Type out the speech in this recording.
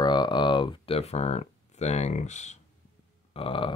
Of different things.